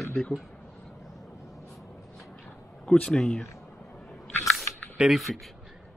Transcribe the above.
देखो कुछ नहीं है, टेरिफिक।